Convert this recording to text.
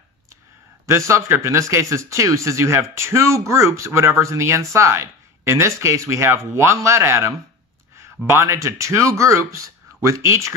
This subscript, in this case is 2, says you have two groups, whatever's in the inside. In this case, we have one lead atom bonded to two groups, with each